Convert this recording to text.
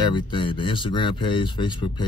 Everything. The Instagram page, Facebook page.